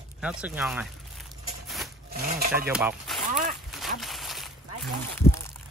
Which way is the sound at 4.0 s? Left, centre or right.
Centre.